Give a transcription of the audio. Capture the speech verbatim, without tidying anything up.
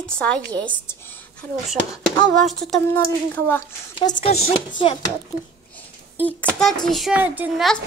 Яйца есть. Хорошего. А у вас что там новенького? Расскажите. И, кстати, еще один раз.